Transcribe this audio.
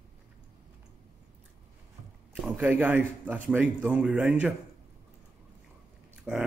Okay guys, that's me, the Hungry Ranger.